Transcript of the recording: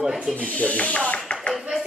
Momencie, kiedy to była kwestia.